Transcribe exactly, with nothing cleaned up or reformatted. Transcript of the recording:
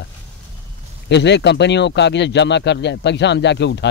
इसलिए कंपनियों कागज जमा कर दें, पैसा हम जाके उठा।